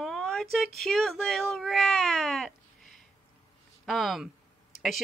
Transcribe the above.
Oh, it's a cute little rat. I should.